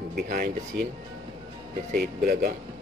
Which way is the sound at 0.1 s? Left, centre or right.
Right.